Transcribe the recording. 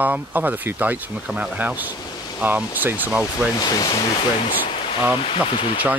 I've had a few dates when I come out of the house. Seen some old friends, seen some new friends. Nothing's really changed.